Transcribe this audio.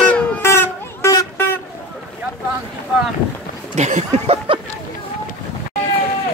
Japan, Japan.